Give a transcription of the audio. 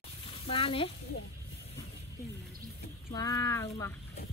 បានទេវ៉ាវមក។